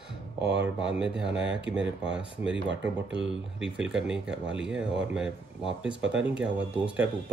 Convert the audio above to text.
और बाद में ध्यान आया कि मेरे पास मेरी water bottle refill करने वाली है और मैं वापस पता नहीं क्या हुआ, 2 स्टेप ऊपर।